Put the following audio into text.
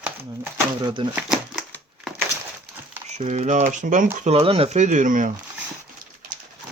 Yani avradını. Şöyle açtım. Ben bu kutulardan nefret ediyorum ya.